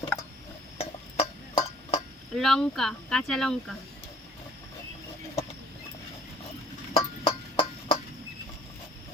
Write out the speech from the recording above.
লঙ্কা, কাঁচা লঙ্কা।